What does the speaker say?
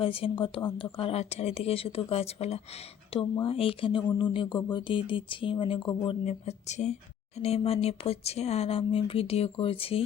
পাচ্ছেন কত অন্ধকার আর চারিদিকে শুধু গাছপালা। তো মা এইখানে উনুনে গোবর দিয়ে দিচ্ছি, মানে গোবর নেপাচ্ছে। এখানে মা নেপোচ্ছে আর আমি ভিডিও করছি।